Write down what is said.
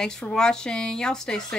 Thanks for watching. Y'all stay safe.